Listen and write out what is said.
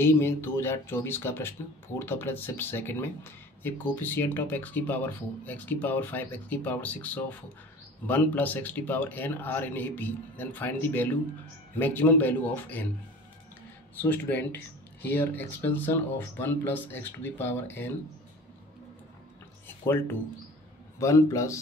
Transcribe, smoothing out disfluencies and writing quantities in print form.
JEE main 2024 का प्रश्न 4 अप्रैल shift second में, if coefficient of x की power 4, x की power 5, x की power 6 of 1 plus x की power n are in AP, then find the value, maximum value of n. So student, here expansion of 1 plus x to the power n equal to 1 plus।